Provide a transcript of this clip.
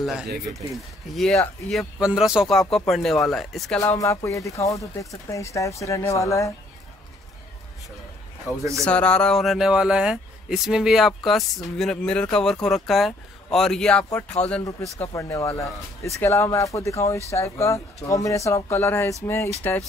ये 1500 का आपका पड़ने वाला है। इसके अलावा मैं आपको ये दिखाऊं तो देख सकते हैं इस टाइप से रहने वाला है, सरारा रहने वाला है। इसमें भी आपका मिरर का वर्क हो रखा है और ये आपका 1000 रुपीज़ का पड़ने वाला है। इसके अलावा मैं आपको दिखाऊं इस टाइप का combination of colour है इसमें, इस टाइप।